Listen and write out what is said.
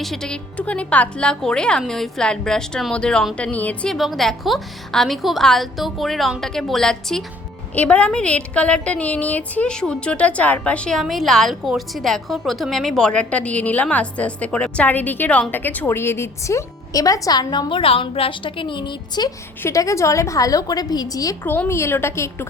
সেটাকে একটুখানি পাতলা করে আমি ওই ফ্ল্যাট ব্রাশটার মধ্যে রঙটা নিয়েছি এবং দেখো আমি খুব আলতো করে রঙটাকে বোলাচ্ছি। এবার আমি রেড কালারটা নিয়ে নিয়েছি, সূর্যটা চারপাশে আমি লাল করছি। দেখো প্রথমে আমি বর্ডারটা দিয়ে নিলাম, আস্তে আস্তে করে চারিদিকে রঙটাকে ছড়িয়ে দিচ্ছি। এবার 4 নম্বর রাউন্ড ব্রাশটাকে নিয়ে নিচ্ছি, সেটাকে জলে ভালো করে ভিজিয়ে ক্রোম ইয়েলোটাকে একটু।